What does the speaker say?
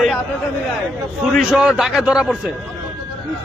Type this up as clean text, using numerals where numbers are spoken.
ছুরি সহ ডাকাত ধরা পড়ছে।